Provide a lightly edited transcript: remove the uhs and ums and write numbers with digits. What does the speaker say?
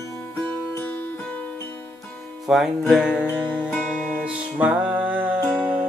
Find rest, my.